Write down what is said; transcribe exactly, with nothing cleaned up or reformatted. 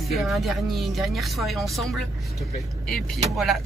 Faire un dernier, une dernière soirée ensemble. S'il te plaît. Et puis voilà.